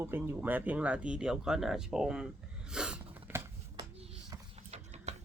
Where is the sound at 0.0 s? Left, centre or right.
Right.